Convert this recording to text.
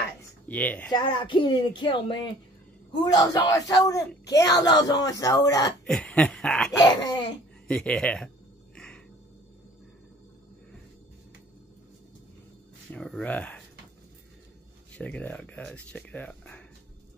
Yeah. Shout out Kenan and Kel, man. Who loves orange soda? Kel loves orange soda. Yeah, man. Yeah. All right. Check it out, guys. Check it out.